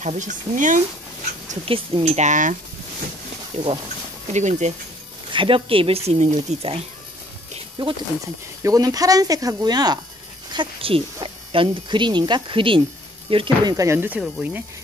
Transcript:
잡으셨으면 좋겠습니다. 요거. 그리고 이제 가볍게 입을 수 있는 요 디자인. 요것도 괜찮아요. 요거는 파란색 하고요. 카키, 그린인가? 그린. 이렇게 보니까 연두색으로 보이네.